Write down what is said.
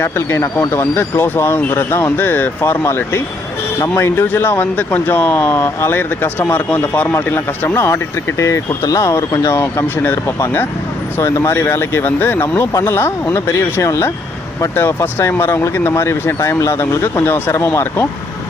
Capital gain account வந்து close ஆகுங்கிறது தான் வந்து ஃபார்மாலிட்டி. நம்ம இண்டிவிஜுவலாக வந்து கொஞ்சம் அலையிறது கஷ்டமாக இருக்கும். இந்த ஃபார்மாலிட்டிலாம் கஷ்டம்னா ஆடிட்டர்கிட்டே கொடுத்துடலாம். அவர் கொஞ்சம் கமிஷன் எதிர்பார்ப்பாங்க. ஸோ இந்த மாதிரி வேலைக்கு வந்து நம்மளும் பண்ணலாம், ஒன்றும் பெரிய விஷயம் இல்லை. But first time வரவங்களுக்கு இந்த மாதிரி விஷயம் டைம் இல்லாதவங்களுக்கு கொஞ்சம் சிரமமாக இருக்கும்.